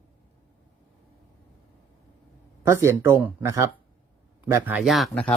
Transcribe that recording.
พระเศียรตรงนะครับ แบบหายากนะครับ